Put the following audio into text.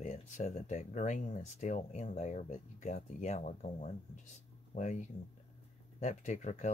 Bit so that that green is still in there, but you got the yellow going. Just, well, you can, that particular color.